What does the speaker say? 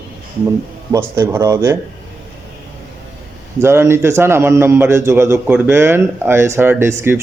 বস্তায় ভরা হবে। যারা নিতে চান আমার নম্বরে যোগাযোগ করবেন। আর এছাড়া।